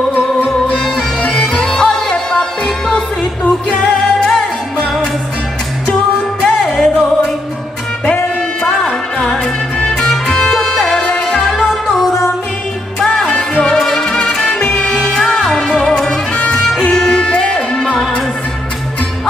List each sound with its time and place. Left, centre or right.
1.2 s music: centre
6.4 s music: centre
8.6 s music: centre
13.0 s music: centre
17.7 s music: centre